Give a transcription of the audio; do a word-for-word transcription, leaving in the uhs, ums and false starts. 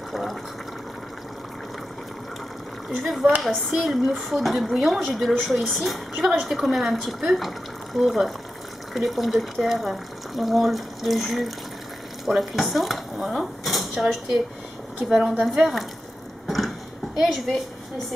Je vais voir s'il me faut de bouillon. J'ai de l'eau chaude ici. Je vais rajouter quand même un petit peu pour que les pommes de terre auront le jus pour la cuisson. Voilà. J'ai rajouté l'équivalent d'un verre. Et je vais laisser.